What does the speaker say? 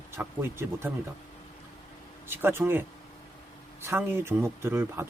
잡고 있지 못합니다. 시가총액 상위 종목들을 봐도.